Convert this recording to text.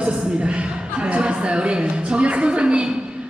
있었습니다. 자, 좋았어요. 우리 정현 스폰서님.